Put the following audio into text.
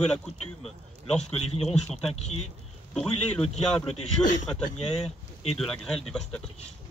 Veut la coutume, lorsque les vignerons sont inquiets, brûler le diable des gelées printanières et de la grêle dévastatrice.